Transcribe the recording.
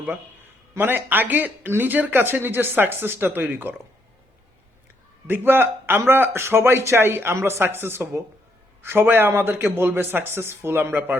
মানে আগে নিজের কাছে নিজের সাকসেসটা তৈরি করো। দেখবা, আমরা সবাই চাই আমরা সাকসেস হব, সবাই আমাদেরকে বলবে সাকসেসফুল আমরা।